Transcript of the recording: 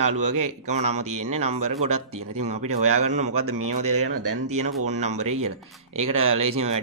යාළුවගේ එකම නම තියෙන්නේ, නම්බර ගොඩක් තියෙන. ඉතින් අපිට හොයාගන්න මොකද්ද මේ මොදෙල ගැන දැන් තියෙන ෆෝන් නම්බරේ කියලා. ඒකට ලේසිම.